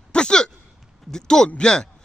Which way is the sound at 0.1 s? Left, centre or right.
Centre.